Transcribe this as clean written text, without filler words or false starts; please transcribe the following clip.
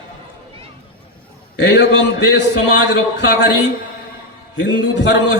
এইরকম দেশ সমাজ রক্ষাকারী হিন্দু ধর্ম।